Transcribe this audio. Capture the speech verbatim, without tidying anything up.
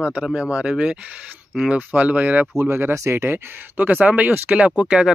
मात्रा में हमारे वे फल वगैरह फूल वगैरह सेट है। तो किसान भाई उसके लिए आपको क्या करना।